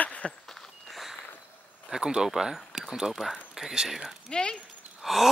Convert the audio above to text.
Daar komt opa, hè? Daar komt opa. Kijk eens even. Nee.